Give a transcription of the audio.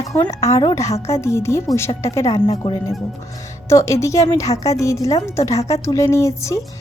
এখন আরও ঢাকা দিয়ে দিয়ে পুঁইশাকটাকে রান্না করে নেব। তো এদিকে আমি ঢাকা দিয়ে দিলাম। তো ঢাকা তুলে নিয়েছি।